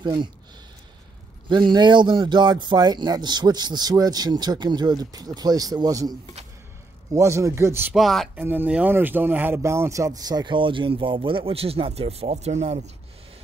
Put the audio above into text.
Been nailed in a dog fight and had to switch the switch and took him to a place that wasn't a good spot. And then the owners don't know how to balance out the psychology involved with it, which is not their fault. They're not.